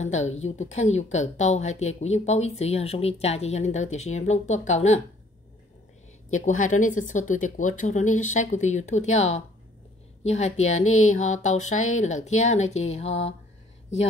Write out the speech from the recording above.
Ntawm yus tus kheej yus kawm tau hais tias kuv yeej paub ib txwm yog zoo li cas ces yog li ntawd tiam sis Nplooj tuaj kaus na. Ces kuv hais rau nej txhua txhua tus tias kuv ua tsaug rau nej saib kuv tus YouTube thiab os. Yog hais tias nej ho tau saib lawm thiab no ces ho yog.